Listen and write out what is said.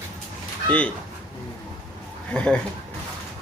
কি?